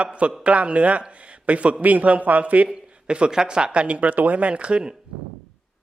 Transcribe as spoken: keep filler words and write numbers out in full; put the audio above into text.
ฝึกกล้ามเนื้อ ไปฝึกวิ่งเพิ่มความฟิต ไปฝึกทักษะการยิงประตูให้แม่นขึ้น